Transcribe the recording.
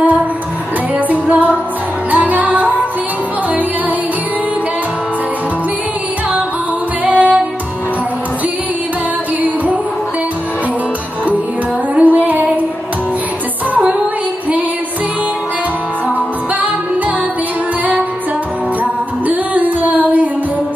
Listen close, and I got one thing for you. You can take me, I'm already crazy about you. Hey, then, hey, we run away to somewhere we can't see that songs about nothing left. So kind of love.